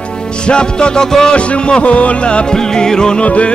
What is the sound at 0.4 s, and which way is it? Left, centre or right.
Music, left.